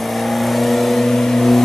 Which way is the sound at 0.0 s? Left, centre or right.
Centre.